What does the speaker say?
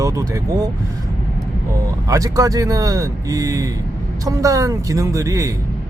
되고, 아직까지는 이 첨단 기능들이